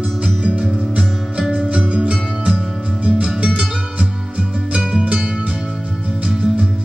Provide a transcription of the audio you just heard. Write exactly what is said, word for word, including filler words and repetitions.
(no speech)